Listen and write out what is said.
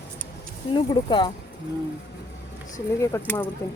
ಇನ್ನೂ ಬುಡುಕ ಸುಲಿಗೆ ಕಟ್ ಮಾಡ್ಬಿಡ್ತೀನಿ.